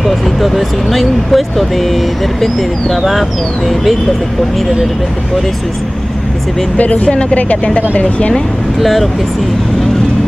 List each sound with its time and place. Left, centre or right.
0.0 s speech: centre
3.1 s speech: centre
7.1 s speech: left
7.3 s speech: left
8.8 s speech: centre